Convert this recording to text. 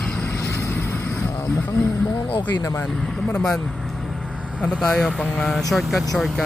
Mukhang okay naman. Alam mo naman, ano tayo, pang shortcut shortcut.